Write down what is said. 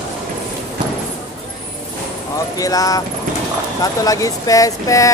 Okeylah. Satu lagi spare.